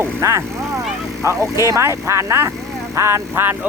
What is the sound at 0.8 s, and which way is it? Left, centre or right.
Vehicle, centre.